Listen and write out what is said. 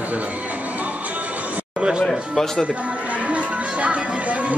Başladık.